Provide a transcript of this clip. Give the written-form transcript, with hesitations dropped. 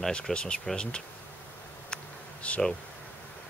Nice Christmas present. So.